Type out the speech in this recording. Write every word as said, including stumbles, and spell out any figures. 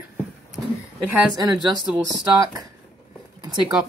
It has an adjustable stock. You can take off